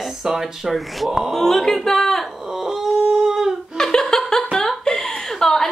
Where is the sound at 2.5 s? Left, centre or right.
Centre.